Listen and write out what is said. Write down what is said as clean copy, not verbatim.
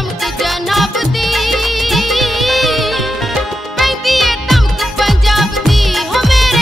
جناب دی، پیندی اے دھمک پنجاب دی، ہو میرے۔